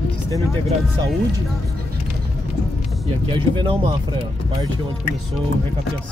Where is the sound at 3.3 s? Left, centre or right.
Centre.